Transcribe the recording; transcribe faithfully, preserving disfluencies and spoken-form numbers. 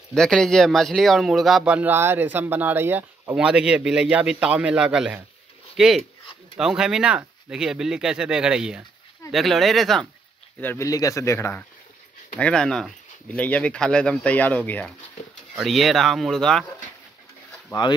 देख लीजिए मछली और मुर्गा बन रहा है, रेशम बना रही है। और वहाँ देखिए बिलैया भी ताव में लगल है कि तो खैमी ना। देखिए बिल्ली कैसे देख रही है, देख लो रे रेशम, इधर बिल्ली कैसे देख रहा है, देख रहा है ना। बिलैया भी खा ले एकदम तैयार हो गया। और ये रहा मुर्गा भाभी।